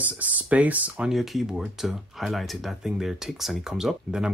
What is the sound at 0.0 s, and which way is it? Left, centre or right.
Speech, right.